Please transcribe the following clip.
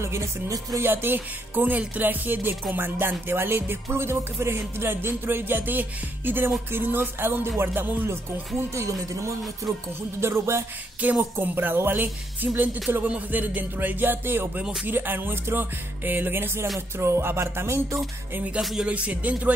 Lo que viene a ser nuestro yate con el traje de comandante, ¿vale? Después lo que tenemos que hacer es entrar dentro del yate y tenemos que irnos a donde guardamos los conjuntos y donde tenemos nuestros conjuntos de ropa que hemos comprado, ¿vale? Simplemente esto lo podemos hacer dentro del yate o podemos ir a nuestro, lo que viene a ser a nuestro apartamento. En mi caso yo lo hice dentro del